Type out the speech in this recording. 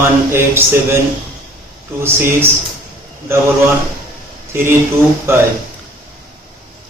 1872611325।